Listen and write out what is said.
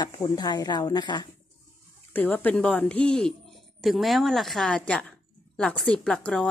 กับคนไทยเรานะคะ ถือว่าเป็นบอนที่ถึงแม้ว่าราคาจะ หลักสิบหลักร้อย